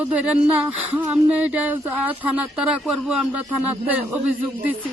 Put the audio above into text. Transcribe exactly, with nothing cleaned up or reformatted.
ধরেন না, আপনি এটা যা থানার তারা করবো, আমরা থানাতে অভিযোগ দিছি।